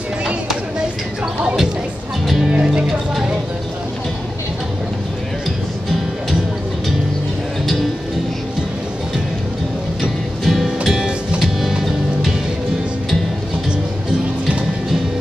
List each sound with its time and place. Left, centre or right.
2.2 s music: centre
2.5 s music: right
7.6 s music: centre
10.4 s music: centre